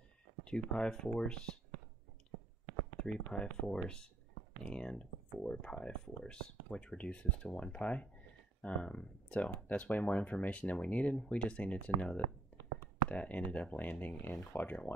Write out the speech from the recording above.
2 pi fourths, 3 pi fourths, and 4 pi fourths, which reduces to 1 pi. So that's way more information than we needed. We just needed to know that that ended up landing in quadrant 1.